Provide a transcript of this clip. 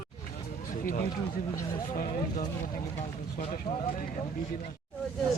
Duty হয়েছে 6 10 থেকে 5 6টার সময় ডিউটি।